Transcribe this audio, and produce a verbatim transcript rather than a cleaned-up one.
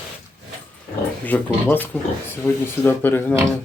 Вже ковбаску сьогодні сюди перегнали.